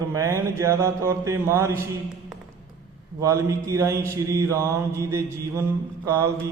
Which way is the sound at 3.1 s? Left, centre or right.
Centre.